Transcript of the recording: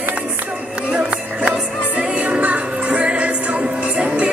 So close, close, saying my prayers, don't take me.